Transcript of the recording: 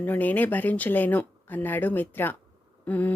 నన్ను నేనే భరించలేను అన్నాడు మిత్ర.